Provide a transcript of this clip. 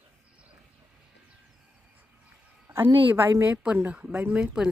อันนี้ใบเมเปิลเนอะใบเมเปิล